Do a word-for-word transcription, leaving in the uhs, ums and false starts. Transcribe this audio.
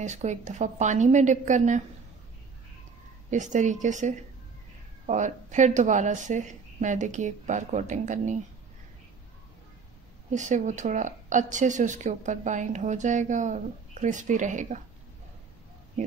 इसको एक दफ़ा पानी में डिप करना है इस तरीके से, और फिर दोबारा से मैदे की एक बार कोटिंग करनी है। इससे वो थोड़ा अच्छे से उसके ऊपर बाइंड हो जाएगा और क्रिस्पी रहेगा। ये।